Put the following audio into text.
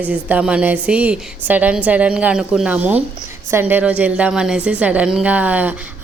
ఇద్దామనేసి సడన్గా అనుకున్నాము. సండే రోజు వెళ్దామనేసి సడన్గా.